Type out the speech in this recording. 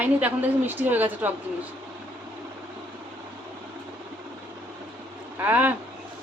খাইনি, তখন দেখছি মিষ্টি হয়ে গেছে টক জিনিস। হ্যাঁ।